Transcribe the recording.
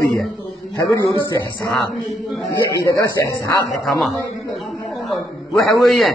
Habar Yoonis Sheekh Isxaaq iyo Ciidagale Sheekh Isxaaq xitaa maaha, waxa weeyaan.